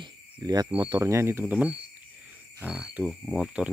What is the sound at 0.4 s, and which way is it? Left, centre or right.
Speech, right.